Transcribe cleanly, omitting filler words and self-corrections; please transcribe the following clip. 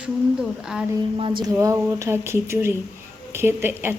সুন্দর, আর এর মাঝে ধোয়া ওঠা খিচুড়ি খেতে।